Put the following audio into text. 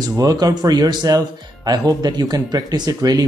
Work out for yourself. I hope that you can practice it really.